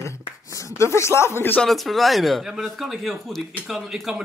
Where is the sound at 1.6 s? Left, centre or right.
Centre.